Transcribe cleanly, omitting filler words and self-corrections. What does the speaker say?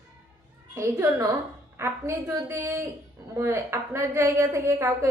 এই জন্য আপনি যদি আপনার জায়গা থেকে কাউকে